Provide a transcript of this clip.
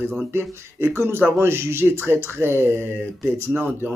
Présentée et que nous avons jugé très très pertinente.